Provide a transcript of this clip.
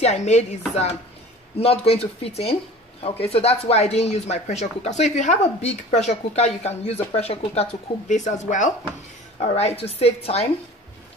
I made is not going to fit in. Okay, so that's why I didn't use my pressure cooker. So if you have a big pressure cooker, you can use a pressure cooker to cook this as well. All right, to save time.